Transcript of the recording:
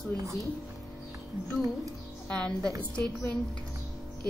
Will be do, and the statement.